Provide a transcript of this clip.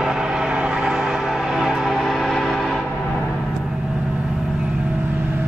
(no speech)